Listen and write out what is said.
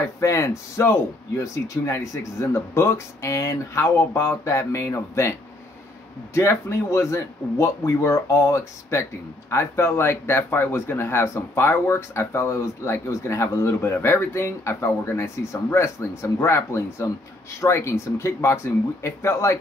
Fans, so UFC 296 is in the books, and how about that main event? Definitely wasn't what we were all expecting. I felt like that fight was going to have some fireworks. I felt it was like it was going to have a little bit of everything. I felt we're going to see some wrestling, some grappling, some striking, some kickboxing. It felt like